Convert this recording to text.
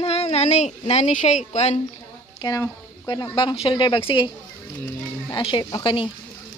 Ha, nanay siya kuan kanang bang shoulder bag sige. Na siya o kani.